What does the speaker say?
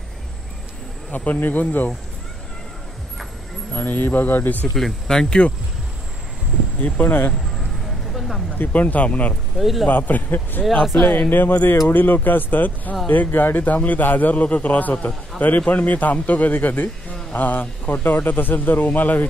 आपण निघून जाऊ. आणि ही बघा discipline. Thank you. ही पण आहे, ती पण थांबणार. बापरे, आपल्या इंडियामध्ये एवढी लोक असतात, एक गाडी थांबली तर 1000 लोक क्रॉस होतात. तरी पण मी थांबतो कधी कधी. हा, खोटं वाटत असेल तर उमाला.